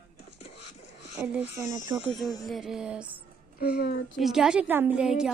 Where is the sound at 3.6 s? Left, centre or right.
Left.